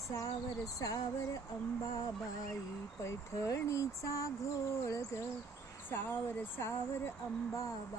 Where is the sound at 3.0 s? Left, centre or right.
Left.